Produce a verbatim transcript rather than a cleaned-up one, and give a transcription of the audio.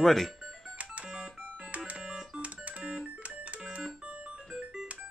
Already.